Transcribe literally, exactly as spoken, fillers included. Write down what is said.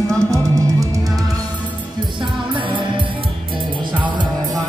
มาพบคนงามชื่อสาวแหล่ โอ้สาวแหล่บ้าน